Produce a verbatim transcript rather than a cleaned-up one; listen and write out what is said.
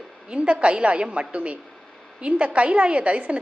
இந்த கைலாயம் மட்டுமே. இந்த கைலாய தரிசன.